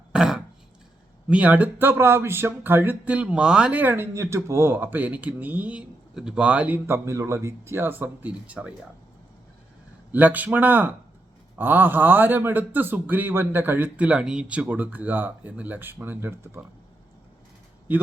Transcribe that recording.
നീ അടുത്ത പ്രാവശ്യം കഴുത്തിൽ മാല അണിഞ്ഞിട്ട് പോ, അപ്പൊ എനിക്ക് നീ ബാലിയും തമ്മിലുള്ള വ്യത്യാസം തിരിച്ചറിയാം. ലക്ഷ്മണ, ആ ഹാരമെടുത്ത് സുഗ്രീവന്റെ കഴുത്തിൽ അണിയിച്ചു കൊടുക്കുക എന്ന് ലക്ഷ്മണന്റെ അടുത്ത് പറഞ്ഞു.